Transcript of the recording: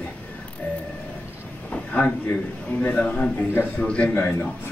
阪急梅田の阪急東商店街の。